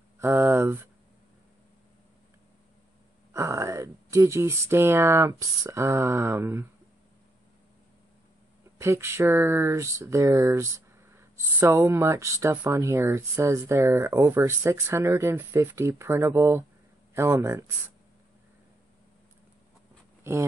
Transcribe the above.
of digi-stamps, pictures. There's so much stuff on here. It says there are over 650 printable elements.